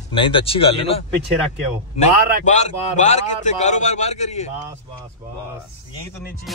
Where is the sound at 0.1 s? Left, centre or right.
Centre.